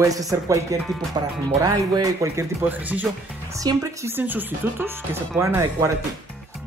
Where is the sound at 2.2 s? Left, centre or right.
Right.